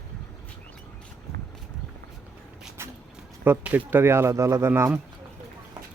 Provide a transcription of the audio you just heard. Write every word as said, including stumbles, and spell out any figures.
প্রত্যেকটারই আলাদা আলাদা নাম।